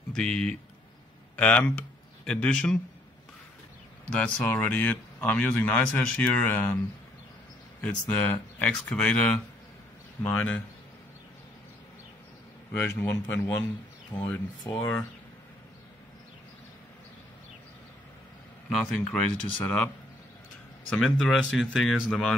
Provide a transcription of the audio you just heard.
The AMP edition. That's already it. I'm using NiceHash here, and it's the excavator miner version 1.1.4. Nothing crazy to set up. Some interesting thing is the miner